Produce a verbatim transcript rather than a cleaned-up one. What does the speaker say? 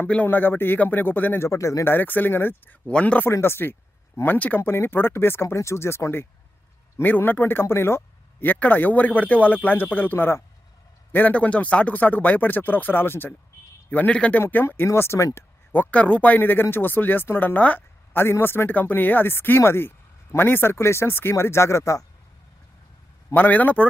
కంపెనీలో ఉన్నా కాబట్టి ఈ కంపెనీ గొప్పదని నేను చెప్పట్లేదు. నేను డైరెక్ట్ సెల్లింగ్ అనేది వండర్ఫుల్ ఇండస్ట్రీ. మంచి కంపెనీని, ప్రొడక్ట్ బేస్ కంపెనీని చూస్ చేసుకోండి. మీరు ఉన్నటువంటి కంపెనీలో ఎక్కడ ఎవరికి పడితే వాళ్ళకి ప్లాన్ చెప్పగలుగుతున్నారా, లేదంటే కొంచెం సాటుకు సాటుకు భయపడి చెప్తారా? ఒకసారి ఆలోచించండి. ఇవన్నిటికంటే ముఖ్యం ఇన్వెస్ట్మెంట్. ఒక్క రూపాయి నీ దగ్గర నుంచి వసూలు చేస్తున్నాడన్నా అది ఇన్వెస్ట్మెంట్ కంపెనీయే, అది స్కీమ్, అది money circulation scheme, అది జాగ్రత్త. మనం ఏదన్నా ప్రొడక్ట్.